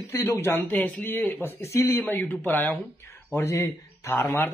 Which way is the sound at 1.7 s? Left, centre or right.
Left.